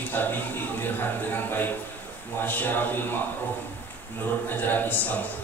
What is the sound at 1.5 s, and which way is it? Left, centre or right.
Speech, left.